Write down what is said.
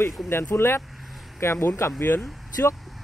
Cụm đèn full LED kèm 4 cảm biến trước.